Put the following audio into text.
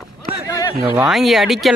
இங்கே வாங்கி அடிக்கல.